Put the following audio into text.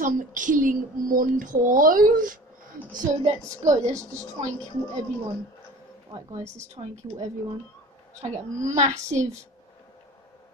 Some killing montage. So let's go. Let's just try and kill everyone. Right, guys, let's try and kill everyone. Try and get massive.